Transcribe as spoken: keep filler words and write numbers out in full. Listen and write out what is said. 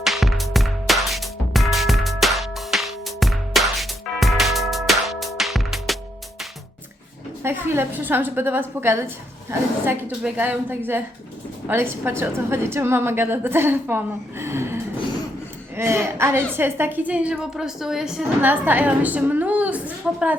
Na chwilę przyszłam, żeby do Was pogadać, ale dzieciaki tu biegają, także Olek się patrzy, o co chodzi, czemu mama gada do telefonu. E, Ale dzisiaj jest taki dzień, że po prostu jest siedemnasta, a ja mam jeszcze mnóstwo pracy.